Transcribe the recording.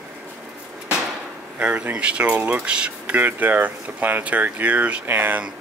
Everything still looks good there. The planetary gears and